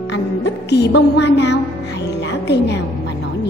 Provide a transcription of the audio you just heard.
Ăn bất kỳ bông hoa nào hay lá cây nào mà nó nhìn.